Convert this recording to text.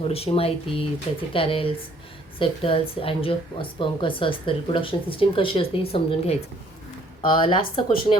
थोडीशी माहिती, त्याचे कॅरेल्स, सेप्टल्स, अँजिओस्पर्म कसं असतं, रिप्रोडक्शन सिस्टीम कशी असते हे समजून घ्यायचं. लास्टचा क्वेश्चन.